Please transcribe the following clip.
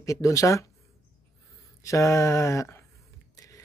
Doon sa